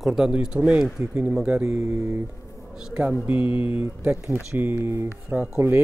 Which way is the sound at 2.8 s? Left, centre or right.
Centre.